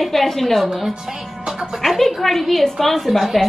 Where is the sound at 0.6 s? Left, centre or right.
Centre.